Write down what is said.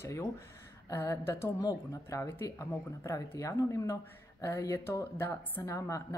Da to mogu napraviti, a mogu napraviti i anonimno, je to da sa nama na